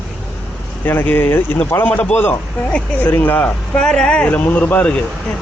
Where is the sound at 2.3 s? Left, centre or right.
Centre.